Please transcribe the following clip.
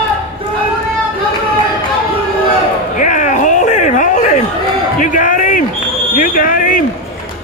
Yeah, hold him, hold him. You got him. You got him.